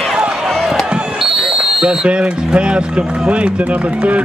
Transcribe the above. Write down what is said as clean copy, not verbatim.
Brett Fanning's pass complete to number 30.